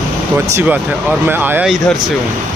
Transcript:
तो अच्छी बात है। और मैं आया इधर से हूँ।